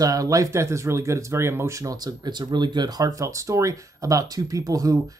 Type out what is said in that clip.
Life Death is really good. It's very emotional. It's a really good heartfelt story about two people who